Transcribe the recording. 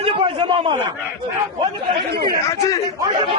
Ɔnye points no ma na. Ɔnye points no.